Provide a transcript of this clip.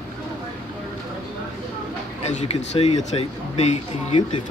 As you can see, it's a beautiful.